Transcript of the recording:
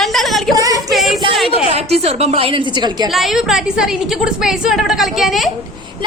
രണ്ടാള് കളിക്കുമ്പോ space. Practice വരുമ്പോ നമ്മൾ അതിനനുസരിച്ച് കളിക്കാം. ലൈവ് പ്രാക്ടീസ് ആണ്. എനിക്ക് കൂടി സ്പേസ് വേണ്ട ഇവിടെ കളിക്കാനേ.